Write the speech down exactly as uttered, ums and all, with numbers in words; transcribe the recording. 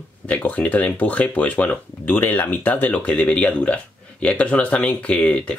del cojinete de empuje, pues bueno, dure la mitad de lo que debería durar. Y hay personas también que te